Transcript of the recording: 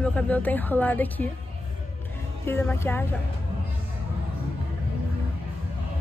Meu cabelo tá enrolado aqui. Fiz a maquiagem, ó.